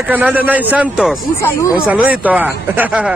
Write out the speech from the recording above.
Canal de Nay Santos. Un saludo. Un saludito, va.